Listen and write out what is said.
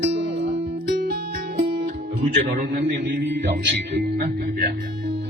အခုကျွန်တော်တို့နှစ်နှစ်နီးနီးတောင်ရှိပြီနော်ဒီကဗျာ။